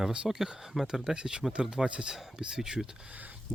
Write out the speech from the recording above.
Високих, метр 10 чи метр 20 підсвічують.